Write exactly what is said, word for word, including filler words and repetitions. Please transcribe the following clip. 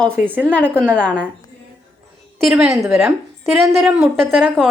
ഓഫീസിൽ നടക്കുന്നതാണ്. തിരുവനന്തപുരം തിരുവനന്തപുരം മുട്ടത്തറ.